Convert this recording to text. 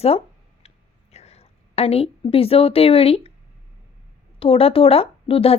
आणि भिजवतेवेळी थोडा थोडा दुधाचा.